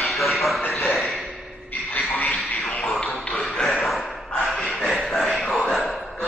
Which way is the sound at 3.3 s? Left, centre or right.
Centre.